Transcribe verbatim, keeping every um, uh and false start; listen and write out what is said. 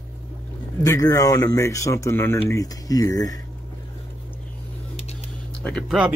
Dig around and make something underneath here. I could probably